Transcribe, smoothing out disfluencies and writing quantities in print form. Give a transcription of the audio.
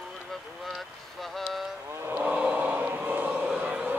भूर्भुवः स्वः।